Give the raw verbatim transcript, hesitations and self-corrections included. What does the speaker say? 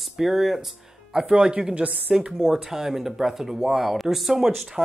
experience, I feel like you can just sink more time into Breath of the Wild. There's so much time.